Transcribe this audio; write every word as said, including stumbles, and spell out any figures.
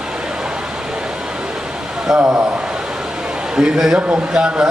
ก็ มีนายกองค์การบริหาร